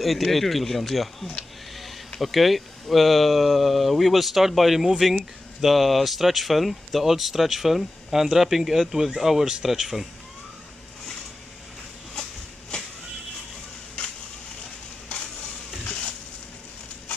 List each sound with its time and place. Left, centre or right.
0.0 s speech: centre